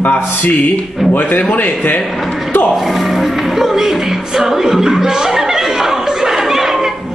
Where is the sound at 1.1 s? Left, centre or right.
Left.